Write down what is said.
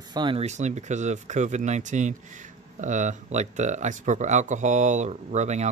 Find recently because of COVID-19, like the isopropyl alcohol or rubbing alcohol.